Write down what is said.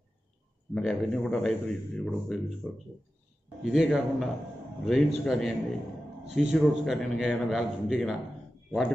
మరి అవన్నీ కూడా రైతులు ఇటు కూడా ఉపయోగించుకోవచ్చు. ఇదే కాకుండా డ్రైన్స్ కానివ్వండి, సీసీ రోడ్స్ కానివ్వండి, ఏమైనా బ్యాలెన్స్ ఉంటే వాటి.